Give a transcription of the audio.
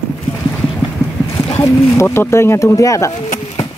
Tôt tôt tơ ngăn thung tiă ta.